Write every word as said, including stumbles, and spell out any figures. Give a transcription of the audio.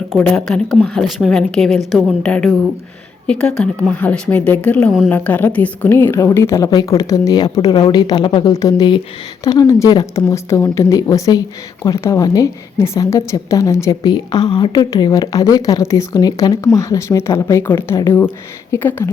కూడా కనక మహాలక్ష్మి వెనకే వెళ్తూ ఉంటాడు. ఇక కనక మహాలక్ష్మి దగ్గరలో ఉన్న కర్ర తీసుకుని రౌడీ తలపై కొడుతుంది. అప్పుడు రౌడీ తల పగులుతుంది. తల నుంచి రక్తం వస్తూ ఉంటుంది. ఒసేయ్ కొడతావానే, నీ సంగతి చెప్తానని చెప్పి ఆ ఆటో డ్రైవర్ అదే కర్ర తీసుకుని కనక మహాలక్ష్మి తలపై కొడతాడు. ఇక కనక.